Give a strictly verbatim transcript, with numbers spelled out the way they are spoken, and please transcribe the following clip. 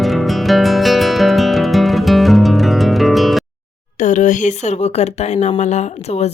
तर हे सर्व करताय ना मला जवळ.